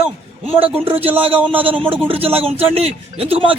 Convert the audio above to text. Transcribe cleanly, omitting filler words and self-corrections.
ఉమ్మడి గుంటూరు జిల్లాగా ఉన్నదని ఉమ్మడి గుంటూరు జిల్లాగా ఉంచండి. ఎందుకు మాకు?